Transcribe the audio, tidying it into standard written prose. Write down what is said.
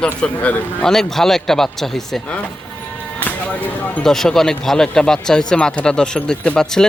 দর্শক ভাইরে। অনেক ভালো একটা বাচ্চা হয়েছে। হ্যাঁ। দর্শক, অনেক ভালো একটা বাচ্চা হয়েছে, মাথাটা দর্শক দেখতে পাচ্ছিলেন।